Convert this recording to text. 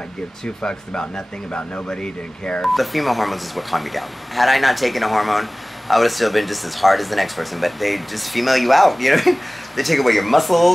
I give two fucks about nothing, about nobody, didn't care. The female hormones is what calmed me down. Had I not taken a hormone, I would have still been just as hard as the next person, but they just female you out, you know what I mean? They take away your muscles.